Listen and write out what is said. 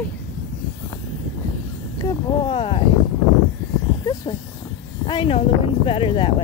Good boy. This way. I know the wind's better that way.